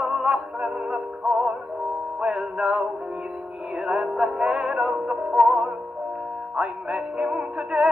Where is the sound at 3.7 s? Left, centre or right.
Centre.